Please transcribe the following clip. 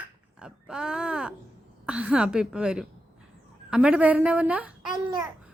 അപ്പാ, അപ്പൊ ഇപ്പൊ വരും. അമ്മയുടെ പേരെന്നാ പൊന്നാ?